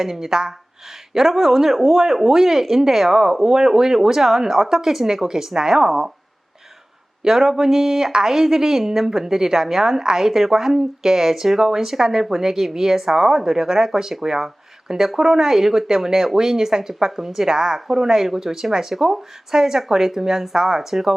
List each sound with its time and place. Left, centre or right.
0.0 s speech: centre
7.2 s speech: centre
10.0 s a woman's voice: right
10.2 s speech: centre